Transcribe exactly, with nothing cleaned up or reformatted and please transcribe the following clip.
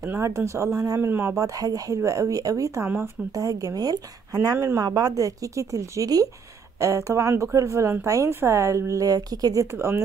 النهارده ان شاء الله هنعمل مع بعض حاجة حلوة قوي قوي، طعمها في منتهى الجمال. هنعمل مع بعض كيكة الجيلي. آه طبعا بكره الفالنتين، فالكيكه دي هتبقى.